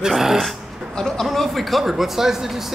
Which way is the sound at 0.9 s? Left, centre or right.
Centre.